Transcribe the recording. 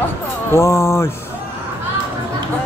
와.